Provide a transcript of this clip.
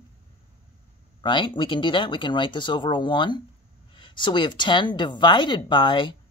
Right? We can do that. We can write this over a 1. So we have 10 divided by